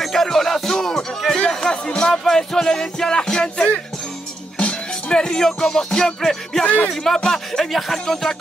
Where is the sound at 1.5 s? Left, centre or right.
Centre.